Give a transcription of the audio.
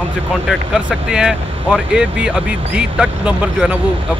हमसे कांटेक्ट कर सकते हैं। और ए बी अभी डी तक नंबर जो है ना वो।